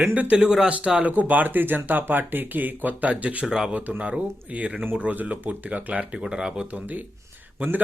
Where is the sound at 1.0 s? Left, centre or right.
Right.